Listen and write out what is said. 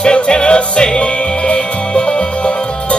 Tennessee.